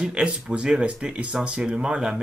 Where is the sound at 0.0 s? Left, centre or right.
Centre.